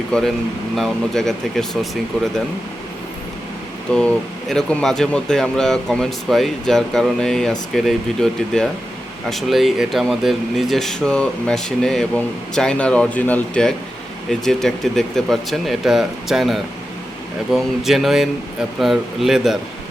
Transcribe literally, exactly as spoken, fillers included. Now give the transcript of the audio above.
করেন না অন্য জায়গা থেকে সোর্সিং করে দেন? তো এরকম মাঝে মধ্যে আমরা কমেন্টস পাই, যার কারণেই আজকের এই ভিডিওটি দেয়া। আসলেই এটা আমাদের নিজস্ব মেশিনে এবং চায়নার অরিজিনাল ট্যাগ। এই যে ট্যাগটি দেখতে পাচ্ছেন এটা চায়নার এবং জেনুইন আপনার লেদার।